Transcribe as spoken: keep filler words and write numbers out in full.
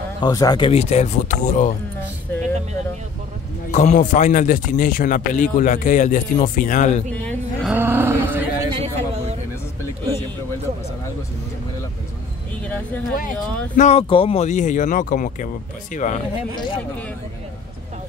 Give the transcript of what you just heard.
O sea, que viste el futuro. No sé, pero... Como Final Destination, la película aquella, el destino final. Ah. No diga eso, cama, porque en esas películas siempre vuelve a pasar algo si no se muere la persona. Y gracias a Dios. No, ¿cómo? Dije yo, no, como que pues sí va.